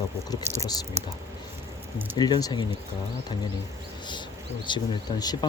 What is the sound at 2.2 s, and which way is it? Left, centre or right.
Speech, centre.